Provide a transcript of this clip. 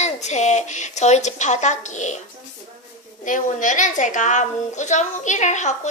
저희 집 바닥이에요. 네, 오늘은 제가 문구점 후기를 하고.